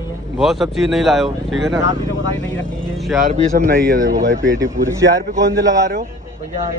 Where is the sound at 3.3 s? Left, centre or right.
Right.